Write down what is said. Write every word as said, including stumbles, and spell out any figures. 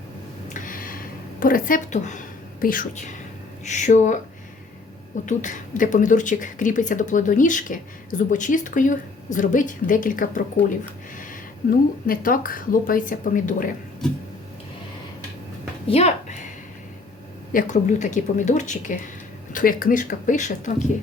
По рецепту пишуть, що отут, де помідорчик кріпиться до плодоніжки, зубочисткою зробить декілька проколів. Ну, не так лопаються помідори. Я, як роблю такі помідорчики, то як книжка пише, так і.